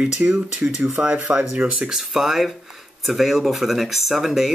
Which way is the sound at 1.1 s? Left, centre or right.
Right.